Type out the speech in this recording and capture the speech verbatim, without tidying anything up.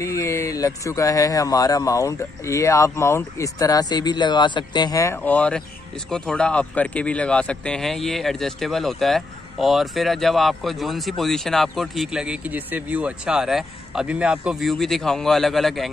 ये लग चुका है हमारा माउंट। ये आप माउंट इस तरह से भी लगा सकते हैं और इसको थोड़ा अप करके भी लगा सकते हैं, ये एडजस्टेबल होता है। और फिर जब आपको जोन सी पोजीशन आपको ठीक लगे कि जिससे व्यू अच्छा आ रहा है, अभी मैं आपको व्यू भी दिखाऊंगा अलग अलग एंगल।